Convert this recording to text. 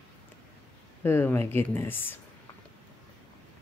Oh my goodness.